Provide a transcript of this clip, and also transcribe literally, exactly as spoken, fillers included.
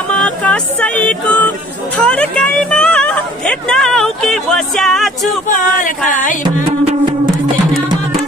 म कसैको थर्काइमा भेट्न आऊ कि बस्या छु पर्खाइमा।